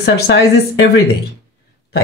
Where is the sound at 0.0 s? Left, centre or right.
Left.